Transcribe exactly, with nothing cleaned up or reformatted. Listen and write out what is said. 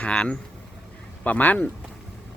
หาร ประมาณ